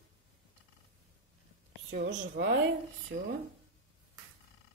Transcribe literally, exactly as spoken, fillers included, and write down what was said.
Все, живая, все.